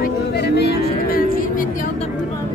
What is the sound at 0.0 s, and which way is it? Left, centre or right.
Music, left.